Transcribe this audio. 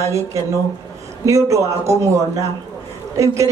Gĩkeno nĩ ũndũ wa kũmuona rĩu.